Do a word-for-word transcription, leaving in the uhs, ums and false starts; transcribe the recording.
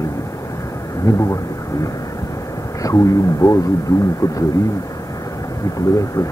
Не буває хвиль. Чую Божу думу кобзарів, і пливе.